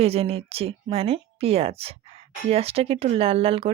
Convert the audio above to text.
ভেজে নিচ্ছি, মানে পেঁয়াজটাকে একটু লাল লাল করে।